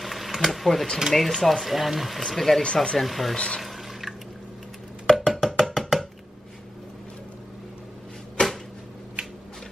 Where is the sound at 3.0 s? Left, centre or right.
Centre.